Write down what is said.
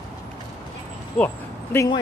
哇，另外。